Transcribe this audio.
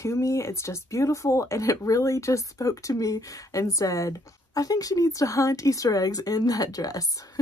To me, it's just beautiful, and it really just spoke to me and said, I think she needs to hunt Easter eggs in that dress.